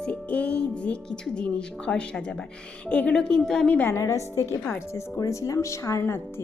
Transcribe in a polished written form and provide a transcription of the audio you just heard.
এই যে কিছু জিনিস ঘর সাজাবার, এগুলো কিন্তু আমি বেনারস থেকে পারচেস করেছিলাম, সারনাথ থেকে।